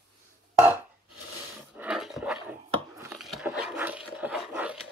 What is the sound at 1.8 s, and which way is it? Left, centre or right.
Dog, centre.